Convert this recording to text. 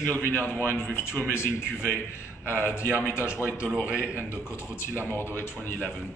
Single vineyard wines with two amazing cuvées, the Hermitage White Doloré and the Côte Rôtie La Mordorée 2011.